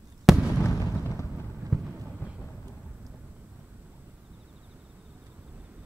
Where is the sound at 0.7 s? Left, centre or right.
Left.